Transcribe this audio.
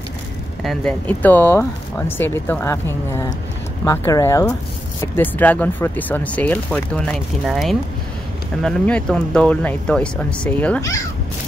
And then ito, on sale itong aking mackerel. Like this dragon fruit is on sale for $2.99. And alam nyo, itong Dole na ito is on sale.